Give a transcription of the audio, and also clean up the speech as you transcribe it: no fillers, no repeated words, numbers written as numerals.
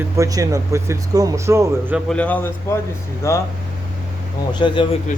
Відпочинок по сільському. Що ви, вже полягали спати всі, да? О, зараз я виключу.